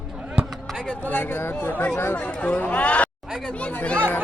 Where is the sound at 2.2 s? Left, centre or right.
Left.